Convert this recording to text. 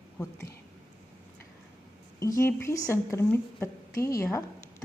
होते हैं। ये भी संक्रमित पत्ती या।